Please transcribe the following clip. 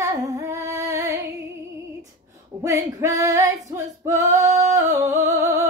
Night when Christ was born.